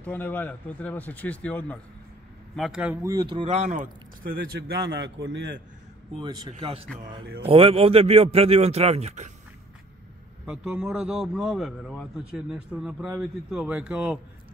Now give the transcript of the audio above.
To ne valja, to treba se čisti odmah. Makar ujutru rano, sledećeg dana, ako nije uveče kasno, ali... Ovde je bio predivan travnjak. Pa to mora da obnove, verovatno će nešto napraviti to. Ovo je kao